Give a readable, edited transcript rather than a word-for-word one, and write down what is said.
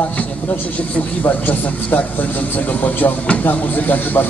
Właśnie, proszę się wsłuchiwać czasem w takt pędzącego pociągu. Ta muzyka chyba.